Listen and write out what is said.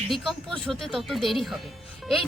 Decompose হতে তত দেরি হবে। এই।